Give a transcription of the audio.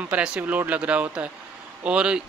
Compressive load लग रहा होता है। और।